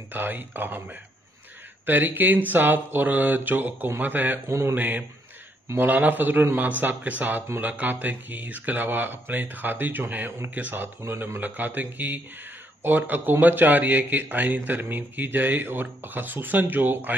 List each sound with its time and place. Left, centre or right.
0.1 s speech: right
4.5 s speech: right
4.7 s speech: right
11.0 s speech: right